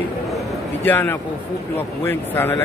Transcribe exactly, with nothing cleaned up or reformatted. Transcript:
Vijana kwa ufupi wako wengi sana.